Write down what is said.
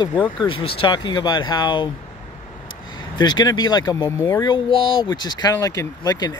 The workers was talking about how there's going to be like a memorial wall, which is kind of like an